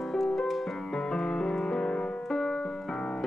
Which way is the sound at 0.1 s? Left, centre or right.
Centre.